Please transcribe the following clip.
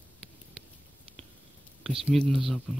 Якась мідна запонка.